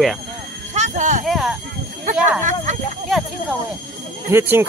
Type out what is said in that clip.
Ya. Hi thing.